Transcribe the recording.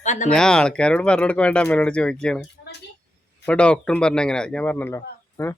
ഞാൻ ആൾക്കാരോട് പറഞ്ഞു കൊടുക്കാൻ വേണ്ട അമ്മേനോട് ചോദിക്കുകയാണ്. ഇപ്പൊ ഡോക്ടറും പറഞ്ഞ അങ്ങനെ ഞാൻ പറഞ്ഞല്ലോ.